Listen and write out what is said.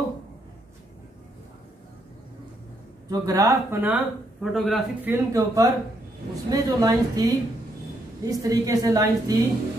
जो ग्राफ बना photographic film के ऊपर, उसमें जो लाइंस थी इस तरीके से लाइंस थी।